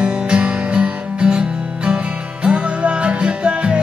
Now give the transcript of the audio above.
Mama loves you, baby.